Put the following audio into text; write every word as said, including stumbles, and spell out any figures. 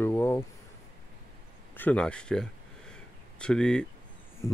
Było trzynaście, czyli